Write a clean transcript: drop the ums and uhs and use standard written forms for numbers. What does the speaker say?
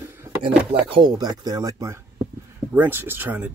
In that black hole back there, like my wrench is trying to